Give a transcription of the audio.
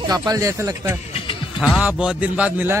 Couple जैसे लगता है। हाँ, बहुत दिन बाद मिला।